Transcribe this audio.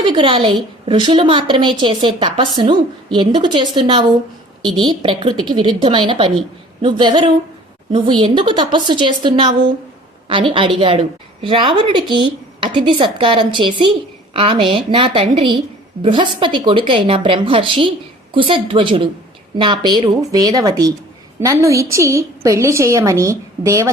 వికురాలై ఋషులు మాత్రమే చేసే తపస్సును ఎందుకు చేస్తున్నావు? ఇది ప్రకృతికి విరుద్ధమైన పని. నువ్వెవరు? నువ్వు ఎందుకు తపస్సు చేస్తున్నావు అని అడిగాడు. రావణుడికి అతిథి సత్కారం చేసి ఆమె, నా తండ్రి బృహస్పతి కొడుకైన బ్రహ్మర్షి కుశధ్వజుడు. నా పేరు వేదవతి. నన్ను ఇచ్చి పెళ్లి చేయమని దేవ.